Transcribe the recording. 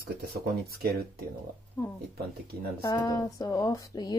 作って、そこにつけるっていうのが一般的なんですけど。 So often.